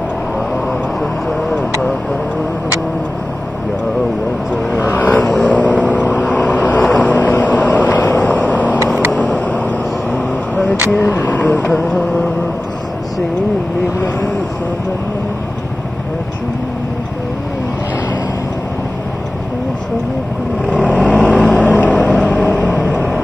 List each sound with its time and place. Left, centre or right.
1.5 s vehicle: centre
4.7 s vehicle: left
10.9 s vehicle: left
11.7 s a sound: centre
20.7 s vehicle: left